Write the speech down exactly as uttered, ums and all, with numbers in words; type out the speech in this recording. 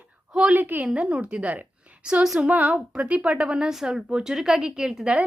ಹೋಲಿಕೆಯಿಂದ ನೋಡ್ತಿದ್ದಾರೆ. ಸೊ ಸುಮಾ ಪ್ರತಿ ಪಾಠವನ್ನು ಸ್ವಲ್ಪ ಚುರುಕಾಗಿ ಕೇಳ್ತಿದ್ದಾಳೆ.